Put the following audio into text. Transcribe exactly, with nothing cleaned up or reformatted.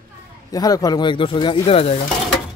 यहाँ रखवा लूँगा एक दो ठो, इधर आ जाएगा।